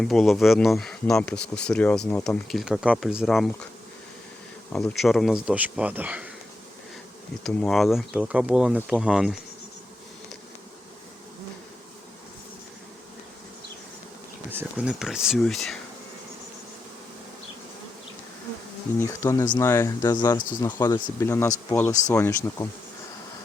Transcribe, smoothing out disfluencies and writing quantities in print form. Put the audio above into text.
Було видно наприску серйозного, там кілька капель з рамок. Але вчора в нас дощ падав. І тому, але пилка була непогана. Ось як вони працюють. І ніхто не знає, де зараз тут знаходиться біля нас поле з соняшником.